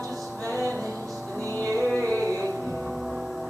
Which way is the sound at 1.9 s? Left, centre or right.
Left.